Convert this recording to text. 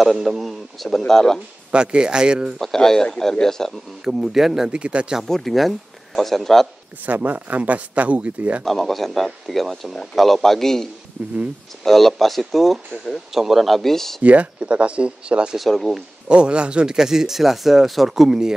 Rendam sebentar lah. Pakai air. Pakai air biasa. Kemudian nanti kita campur dengan konsentrat sama ampas tahu gitu ya. Sama konsentrat, tiga macam. Kalau pagi lepas itu campuran habis, ya, kita kasih silase sorghum. Oh, langsung dikasih silase sorghum ini ya.